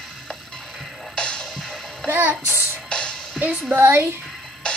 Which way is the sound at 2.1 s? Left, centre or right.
Right.